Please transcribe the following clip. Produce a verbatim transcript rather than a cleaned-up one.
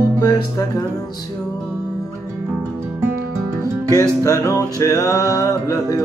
Esta canción que esta noche habla de